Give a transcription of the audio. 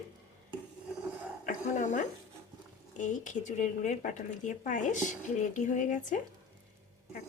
এখন আমার এই খেজুরের গুড়ের পাটালি দিয়ে পায়েস রেডি হয়ে গেছে।